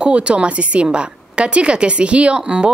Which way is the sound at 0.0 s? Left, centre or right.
Right.